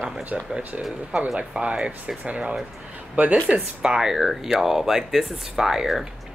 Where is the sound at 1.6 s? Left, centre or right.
Right.